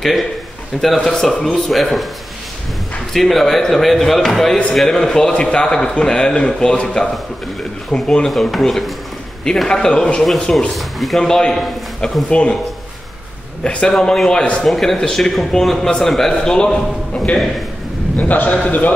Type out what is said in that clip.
Okay، انت هنا بتخسر فلوس و effort. كتير من الأوقات لو هي developed كويس، غالبا ال quality بتاعتك بتكون أقل من ال quality بتاعت ال component أو ال product. Even حتى لو هو مش open source، you can buy a component. احسبها money wise، ممكن انت تشتري component مثلا ب 1000 دولار، okay، انت عشان ت develop.